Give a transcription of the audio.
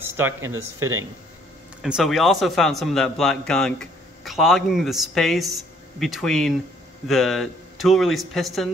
Stuck in this fitting. And so we also found some of that black gunk clogging the space between the tool release piston.